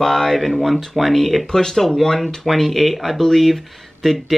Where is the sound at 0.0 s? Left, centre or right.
Centre.